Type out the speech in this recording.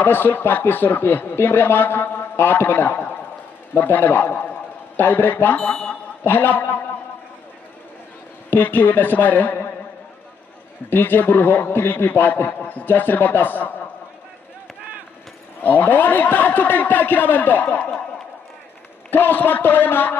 प्रवेश शुल्क 3500 रुपये। टीम रे मार्क 8 मेना। धन्यवाद। टाई ब्रेक पा पहला पीक्यू ने समय रे डीजे बुरुहो तिरिपी पात जसर 10 ओंडोनी ता शूटिंग टाकिना मेंदो क्रॉस बाटोयना।